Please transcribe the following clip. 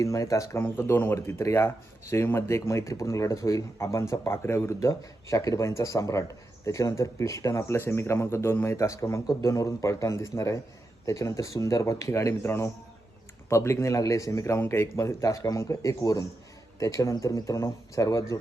3मध्ये तास क्रमांक 2वरती. तर या सेमीमध्ये एक मैत्रीपूर्ण लढत होईल, आबांचा पाखऱ्याविरुद्ध शाकीरबाईंचा सम्राट. त्याच्यानंतर पिस्टन आपल्या सेमी क्रमांक 2मध्ये तास क्रमांक 2वरून पळताना दिसणार आहे. त्याच्यानंतर सुंदरबादची गाडी मित्रांनो पब्लिकने लागले सेमी क्रमांक 1मध्ये तास क्रमांक 1वरून. त्याच्यानंतर मित्रांनो सर्वात जो